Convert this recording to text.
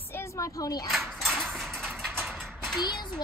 This is my pony Applesauce. He is